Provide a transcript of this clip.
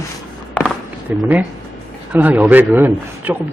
그렇기 때문에 항상 여백은 조금.